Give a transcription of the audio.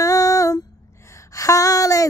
Hallelujah.